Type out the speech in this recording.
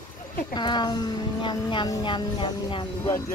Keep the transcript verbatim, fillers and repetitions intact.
Um, nyam nyam nyam nyam nyam.